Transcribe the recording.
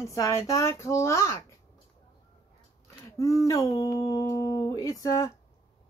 Inside the clock. No, it's a.